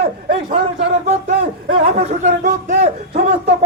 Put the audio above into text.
এই স্বৈরাচারের মধ্যে, এই অপশোষণের মধ্যে সমস্ত।